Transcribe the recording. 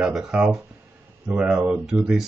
other half. The way I will do this